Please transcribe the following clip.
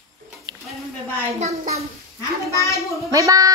ไปมันบายบาย ดำดำ หามบายบายพูด บ๊ายบา